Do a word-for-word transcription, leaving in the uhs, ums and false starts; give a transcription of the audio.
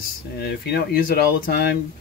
And if you don't use it all the time,